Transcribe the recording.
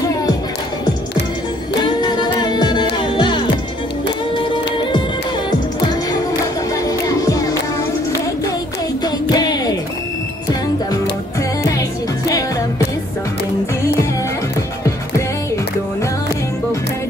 K. 장담 못해 날씨처럼 It's up in the air. 내일도 너 행복할.